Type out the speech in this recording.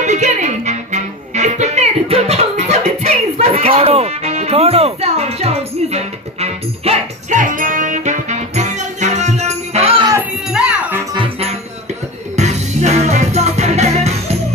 Beginning. It's the mid 2017. Let's go. Ricardo. Sound shows music. Hey, hey. Oh, snap. Little salsa.